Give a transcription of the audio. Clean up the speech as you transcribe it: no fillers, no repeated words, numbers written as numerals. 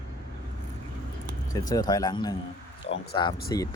เซ็นเซอร์ถอยหลัง 1 2 3 4